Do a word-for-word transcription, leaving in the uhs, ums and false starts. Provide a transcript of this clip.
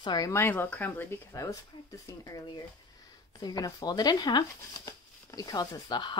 Sorry, mine's all crumbly because I was practicing earlier. So you're gonna fold it in half. We call this the